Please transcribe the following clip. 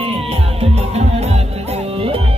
યાદ બધા રાખજો.